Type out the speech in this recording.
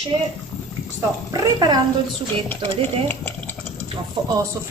Sto preparando il sughetto, vedete? Ho